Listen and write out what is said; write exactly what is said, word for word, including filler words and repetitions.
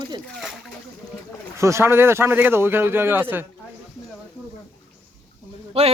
সামনে দিকে দাও, সামনে দিকে দাও, ওইখানে ওইখানে আছে।